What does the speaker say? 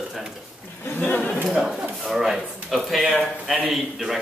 All right, a pair any direction.